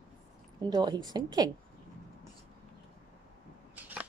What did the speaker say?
Wonder what he's thinking.